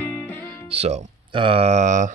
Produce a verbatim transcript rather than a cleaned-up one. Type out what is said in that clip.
So, uh...